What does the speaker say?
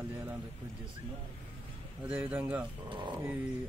చేయాలని రిక్వెస్ట్ చేస్తున్నాం. అదేవిధంగా ఈ